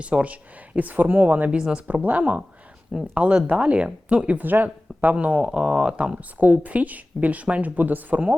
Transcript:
Research і сформована бізнес-проблема. Але далі, ну і вже, певно, там scope фіч більш-менш буде сформований.